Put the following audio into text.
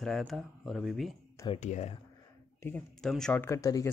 आया था और अभी भी 30 आया, ठीक है। तो हम शॉर्टकट तरीके।